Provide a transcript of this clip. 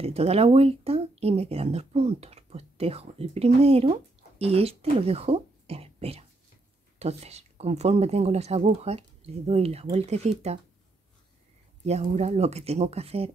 De toda la vuelta y me quedan dos puntos. Pues tejo el primero y este lo dejo en espera. Entonces, conforme tengo las agujas, le doy la vueltecita y ahora lo que tengo que hacer